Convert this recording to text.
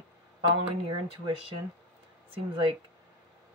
Following your intuition. Seems like